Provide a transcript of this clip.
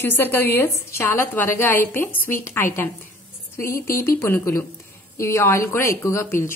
చూసారు కదా వ్యూయర్స్, చాలా త్వరగా అయిపోయే స్వీట్ ఐటమ్ తీపి పునుకులు. ఇవి ఆయిల్ కూడా ఎక్కువగా పీల్చు.